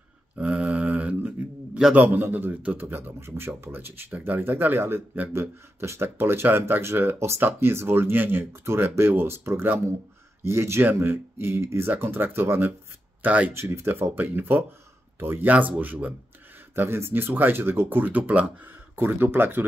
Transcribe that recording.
Wiadomo, no to wiadomo, że musiał polecieć i tak dalej, ale jakby też tak poleciałem tak, że ostatnie zwolnienie, które było z programu Jedziemy i zakontraktowane w TAI, czyli w TVP Info, to ja złożyłem. Tak więc nie słuchajcie tego kurdupla, który